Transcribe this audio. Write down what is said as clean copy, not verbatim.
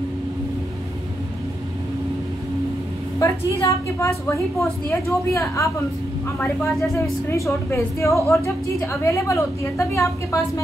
पर चीज़ आपके पास वही पहुंचती है जो भी आप हमारे पास जैसे स्क्रीनशॉट भेजते हो, और जब चीज़ अवेलेबल होती है तभी आपके पास।